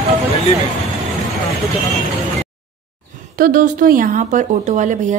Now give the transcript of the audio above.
दिल्ली में। तो दोस्तों यहाँ पर ऑटो वाले भैया।